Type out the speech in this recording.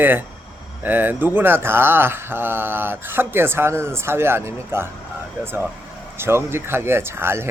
누구나 다 함께 사는 사회 아닙니까? 그래서 정직하게 잘.